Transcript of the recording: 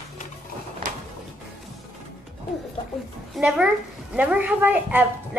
Never have I ever.